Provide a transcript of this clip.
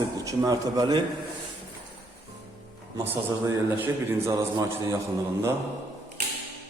İki mərtəbəli Masazırda yerləşir, birinci Araz marketin yaxınlığında.